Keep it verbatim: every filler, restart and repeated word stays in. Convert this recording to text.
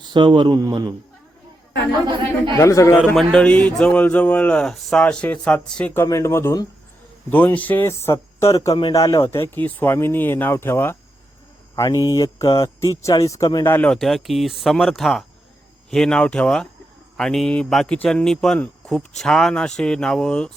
सवरून म्हणून. झालं सगळं. तर मंडळी, जवळजवळ सहाशे सातशे कमेंटमधून दोनशे सत्तर कमेंट आल्या होत्या की स्वामिनी हे नाव ठेवा आणि एक तीस चाळीस कमेंट आल्या होत्या की समर्था हे नाव ठेवा आणि बाकीच्यांनी पण खूप छान असे नावं.